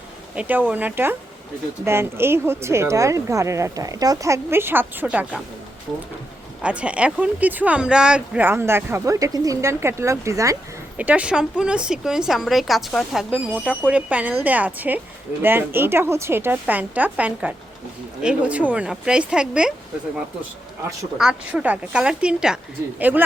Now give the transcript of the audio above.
এটা ওড়নাটা। দেন এই হচ্ছে এটার ঘাড়াটা, এটাও থাকবে 700 টাকা। আচ্ছা, এখন কিছু আমরা গ্রাউন্ড দেখাবো। এটা কিন্তু Indian catalogue design. এটা সম্পূর্ণ সিকোয়েন্স আমরা এই কাজ করা থাকবে, মোটা করে প্যানেল দেওয়া আছে। দেন এইটা হচ্ছে এটার প্যান্টটা, প্যান কার্ড। এই হচ্ছে ওড়না। প্রাইস থাকবে মাত্র 800 টাকা। 800 টাকা। কালার তিনটা। এগুলো।